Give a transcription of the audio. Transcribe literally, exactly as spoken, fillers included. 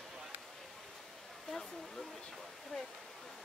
That's Look this way.